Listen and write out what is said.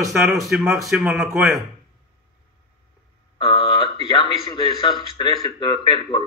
Starosti maksimalna koja? Ja mislim da je sad 45 godina.